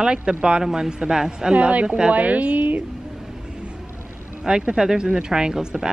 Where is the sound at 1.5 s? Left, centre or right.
Right.